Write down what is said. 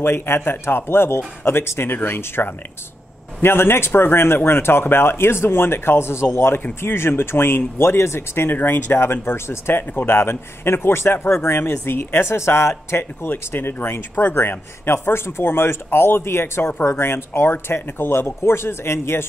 At that top level of extended range trimix. Now, the next program that we're going to talk about is the one that causes a lot of confusion between what is extended range diving versus technical diving. And of course, that program is the SSI Technical Extended Range Program. Now, first and foremost, all of the XR programs are technical level courses, and yes,